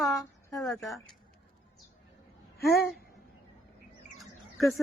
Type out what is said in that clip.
Hələ də. Hə?